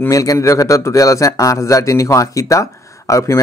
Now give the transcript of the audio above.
Mail কেণ্ডিডেটৰ ক্ষেত্ৰত টোটেল আছে 8380টা আৰু ফিমেল।